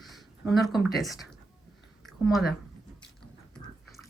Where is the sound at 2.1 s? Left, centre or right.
Centre.